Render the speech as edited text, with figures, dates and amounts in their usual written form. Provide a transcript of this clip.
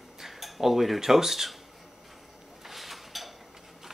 All the way to toast.